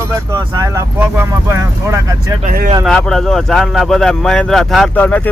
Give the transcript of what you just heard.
બરોબર, તો સાયલા પોગવામાં થોડાક જ છેટા હેવી અને આપણા જો ચારના બધા મહેન્દ્રા થાર તો નથી.